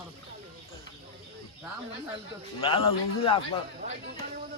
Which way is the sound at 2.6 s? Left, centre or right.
Centre.